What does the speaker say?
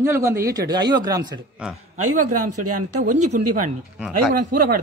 ಒಂದು heated 50 grams 50 grams ಅಂತ ಒಂಜಿ ಪುಂಡಿ ಪಾಣ್ಣಿ 50 ಗ್ರಾಮ್ಸ್ ಪೂರ.